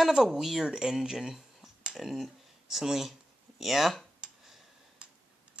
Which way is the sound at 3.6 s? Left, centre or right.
Centre.